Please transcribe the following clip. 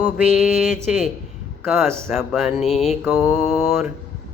શોભે છે કસબની કોર.